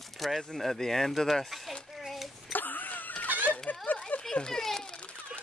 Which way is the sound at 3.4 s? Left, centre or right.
Left.